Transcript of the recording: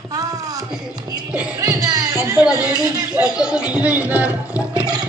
Ah, Irene. Bella denuncia, è stato di Irene.